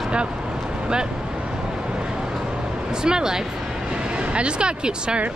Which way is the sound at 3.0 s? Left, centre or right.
Centre.